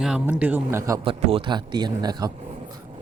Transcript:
งามเหมือนเดิมนะครับ วัดโพธาเตียนนะครับ